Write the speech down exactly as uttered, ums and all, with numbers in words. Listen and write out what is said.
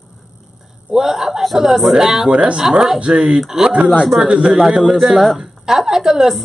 Well, I like a little slap. Boy, that, boy, that smirk, I like, Jade. What kind of You like to, you smirk is that? You ain't like a little with that? slap? I like a little.